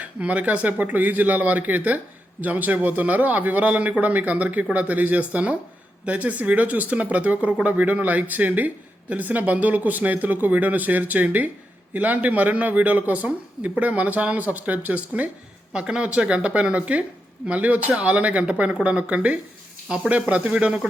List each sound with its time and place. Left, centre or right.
0.0 s speech: right
15.7 s speech: centre